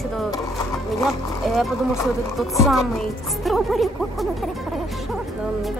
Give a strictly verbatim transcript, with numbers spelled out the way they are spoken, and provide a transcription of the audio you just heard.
Я, я подумал, что это тот самый Strawberry Coconut Refresher. Но мне